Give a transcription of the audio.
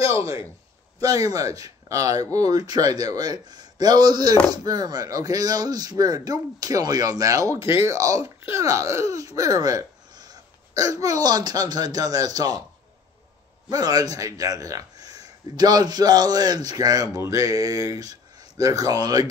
Building. Thank you much. All right, well, we tried that way. That was an experiment, okay? That was an experiment. Don't kill me on that, okay? Oh, shut up. That was an experiment. It's been a long time since I've done that song. Been a long time since I've done that song. Josh Allen scrambled eggs. They're calling a